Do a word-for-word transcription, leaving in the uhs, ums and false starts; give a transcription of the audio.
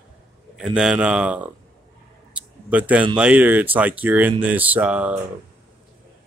And then, uh, but then later it's like you're in this, uh,